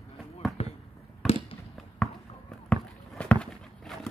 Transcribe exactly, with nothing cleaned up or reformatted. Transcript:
Not no more. Damn.